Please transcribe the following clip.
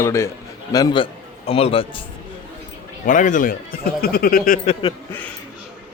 எங்களுடைய நண்பர் அமல்ராஜ், வணக்கம் சொல்லுங்க.